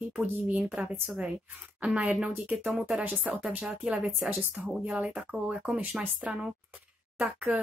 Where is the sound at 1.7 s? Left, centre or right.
Right.